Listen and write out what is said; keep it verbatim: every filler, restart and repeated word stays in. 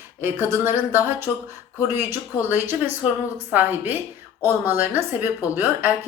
Kadınların daha çok koruyucu, kollayıcı ve sorumluluk sahibi olmalarına sebep oluyor. Erkek